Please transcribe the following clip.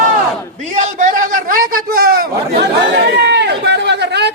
BL Bhairav గారి నాయకత్వం, భైరవ గారి.